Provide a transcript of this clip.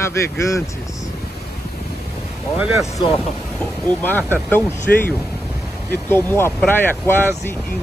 Navegantes. Olha só, o mar tá tão cheio que tomou a praia quase.